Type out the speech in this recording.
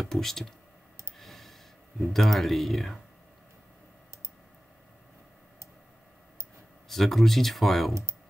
Допустим. Далее. Загрузить файл.